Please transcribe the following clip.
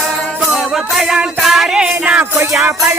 கோவப்பழம் தாரே நான் கொய்யா பழம்.